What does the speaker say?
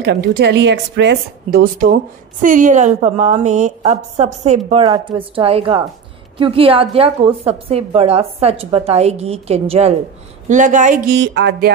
Welcome to Telly Express. दोस्तों, serial Anupama में अब सबसे बड़ा ट्विस्ट आएगा, क्योंकि आद्या को सबसे बड़ा सच बताएगी किंजल, लगाएगी आद्या।